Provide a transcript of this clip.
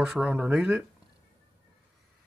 Washer underneath it.